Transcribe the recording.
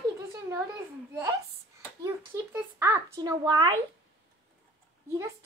Did you notice this? You keep this up. Do you know why? You just